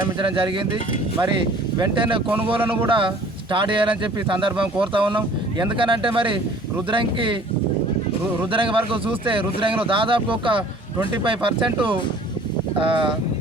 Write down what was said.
ప్రారంభించడం జరిగింది. మరి వెంటనే కొనుగోలును కూడా స్టార్ట్ చేయాలని చెప్పి సందర్భం కోరుతా ఉన్నాం. ఎందుకనంటే మరి రుద్రంగి వరకు చూస్తే రుద్రంగిలో దాదాపు ఒక 25%